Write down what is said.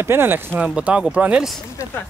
A pena, Alex, botar uma GoPro neles? Vamos tentar.